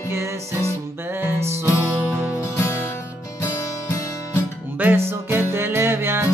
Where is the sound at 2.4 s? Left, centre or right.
Left.